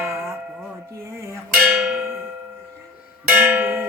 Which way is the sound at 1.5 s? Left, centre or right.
Centre.